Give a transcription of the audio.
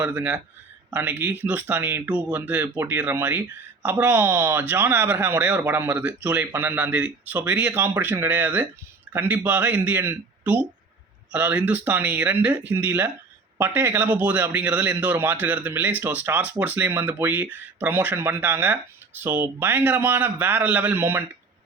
வருதுங்க அன்னைக்கு ஹிந்துஸ்தானி 2க்கு வந்து போட்டிடுற மாதிரி. அப்புறம் ஜான் ஆப்ரஹாமுடைய ஒரு படம் வருது ஜூலை 12ஆம் தேதி. ஸோ பெரிய காம்படிஷன் கிடையாது. கண்டிப்பாக இந்தியன் 2, அதாவது ஹிந்துஸ்தானி 2 ஹிந்தியில் பட்டையை கிளப்ப போகுது அப்படிங்கிறதுல எந்த ஒரு மாற்று கருத்தும் இல்லை. ஸோ ஸ்டார் ஸ்போர்ட்ஸ்லேயும் வந்து போய் ப்ரமோஷன் பண்ணிட்டாங்க. ஸோ பயங்கரமான வேற லெவல் மொமெண்ட்.